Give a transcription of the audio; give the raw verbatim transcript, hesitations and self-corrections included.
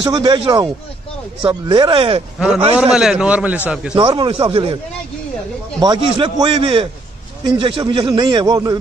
इस वक्त बेच रहा हूँ, सब ले रहे हैं। हाँ, नॉर्मल है, नॉर्मल हिसाब के साथ। नॉर्मल हिसाब से ले। बाकी इसमें कोई भी इंजेक्शन इंजेक्शन नहीं है वो।